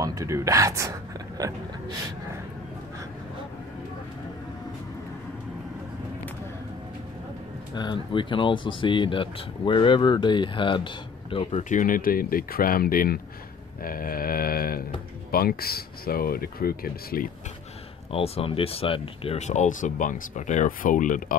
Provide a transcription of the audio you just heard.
Want to do that. And we can also see that wherever they had the opportunity, they crammed in bunks so the crew could sleep. Also on this side there's also bunks, but they are folded up.